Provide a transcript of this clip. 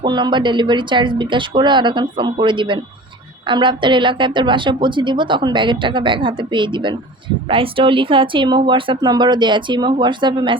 Phone number, delivery charge বিকাশ করে order confirm করে দিবেন। আমরা আপনার এলাকায় আপনার বাসায় পৌঁছে দিব, তখন ব্যাগের টাকা ব্যাগ হাতে পেয়ে দিবেন। প্রাইসটাও লেখা আছে, ইমো হোয়াটসঅ্যাপ নাম্বারও দেওয়া আছে। ইমো হোয়াটসঅ্যাপে।